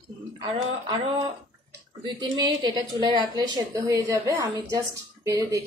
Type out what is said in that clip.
আরো 2-3 মিনিট এটা চুলায় রাখলে সেদ্ধ হয়ে যাবে। আমি জাস্ট বেড়ে দেখি।